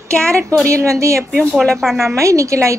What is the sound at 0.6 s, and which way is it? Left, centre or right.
Speech, right.